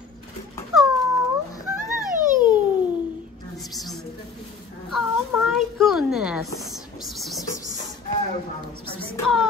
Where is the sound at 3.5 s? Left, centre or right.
Centre.